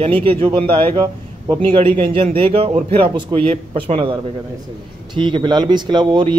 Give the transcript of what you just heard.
यानी कि जो बंदा आएगा वो अपनी गाड़ी का इंजन देगा और फिर आप उसको ये 55,000 रुपये का देंगे। ठीक है। बिलाल भी इसके अलावा और ये।